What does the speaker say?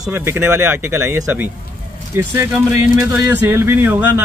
में बिकने वाले आर्टिकल हैं ये सभी। इससे कम रेंज में तो ये सेल भी नहीं होगा।